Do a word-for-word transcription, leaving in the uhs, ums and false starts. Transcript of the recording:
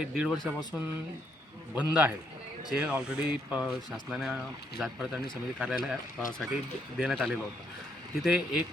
दीड वर्षापासून बंद आहे, जे ऑलरेडी प शासनाने जात पडताळणी समिती कार्यालयासाठी देण्यात आलेलं होतं. तिथे एक.